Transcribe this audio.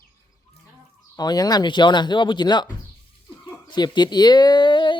เอายังน้ำเขียวๆนะคือว่าบ่กินแล้ว เสียบติดเอ้